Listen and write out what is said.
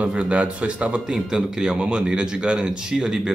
Na verdade, só estava tentando criar uma maneira de garantir a liberdade.